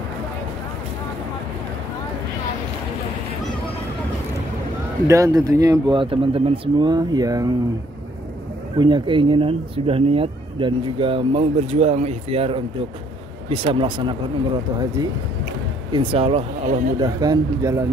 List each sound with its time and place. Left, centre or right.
5.0 s speech: centre
8.7 s speech: centre
15.9 s speech: centre
17.0 s speech: centre